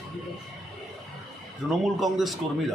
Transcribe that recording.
তৃণমূল কংগ্রেস কর্মীরা।